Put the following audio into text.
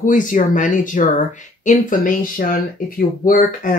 Who is your manager? Information. If you work